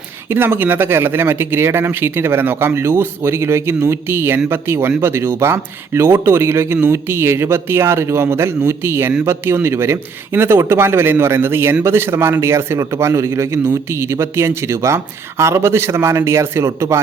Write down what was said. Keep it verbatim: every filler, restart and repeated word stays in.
ഇനി നമുക്ക് ഇന്നത്തെ കേരളത്തിലെ മറ്റ് ഗ്രേഡ് ഇനം ഷീറ്റിന്റെ വില നോക്കാം. ലൂസ് ഒരു കിലോയ്ക്ക് നൂറ്റി എൺപത്തി ഒൻപത് രൂപ, ലോട്ട് ഒരു കിലോയ്ക്ക് നൂറ്റി എഴുപത്തിയാറ് രൂപ മുതൽ നൂറ്റി എൺപത്തി ഒന്ന് രൂപ വരെ. ഇന്നത്തെ ഒട്ടുപാലിന്റെ വില എന്ന് പറയുന്നത് എൺപത് ശതമാനം ഡി ആർ സിയിൽ ഒട്ടുപാലിന് ഒരു കിലോയ്ക്ക് നൂറ്റി ഇരുപത്തിയഞ്ച് രൂപ, അറുപത് ശതമാനം ഡി ആർ സിയിൽ ഒട്ടുപാൽ.